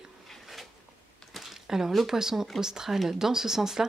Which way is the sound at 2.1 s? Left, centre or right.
Centre.